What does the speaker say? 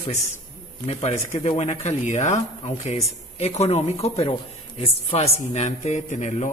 Pues me parece que es de buena calidad, aunque es económico, pero es fascinante tenerlo.